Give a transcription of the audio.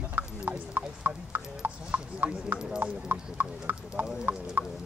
I studied social sciences. La gent tocava i la comunicació que tocava.